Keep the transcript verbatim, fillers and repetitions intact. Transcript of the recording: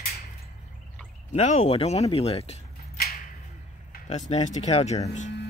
No, I don't want to be licked. That's nasty cow germs.